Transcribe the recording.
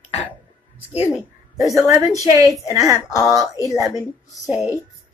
Excuse me. There's 11 shades, and I have all 11 shades.